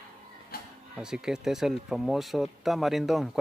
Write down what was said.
Así que este es el famoso tamarindón.